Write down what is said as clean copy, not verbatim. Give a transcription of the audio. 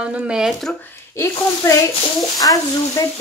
No metro. E comprei o azul bebê.